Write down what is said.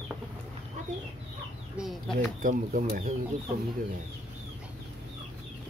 Cắt đi. Để Đây, câm câm này, hương giúp câm cái này.